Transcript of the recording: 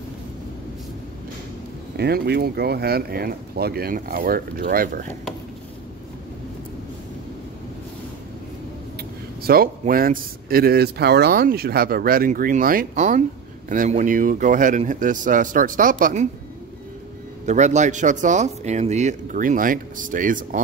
And we will go ahead and plug in our driver. So once it is powered on, you should have a red and green light on. And then when you go ahead and hit this start stop button, the red light shuts off and the green light stays on.